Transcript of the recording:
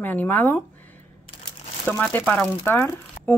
Me he animado. Tomate para untar, un